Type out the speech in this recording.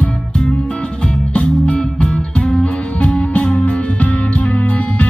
(no speech)